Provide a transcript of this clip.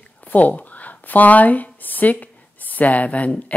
4, 5, 6, 7,